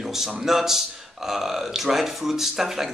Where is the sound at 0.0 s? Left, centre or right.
Centre.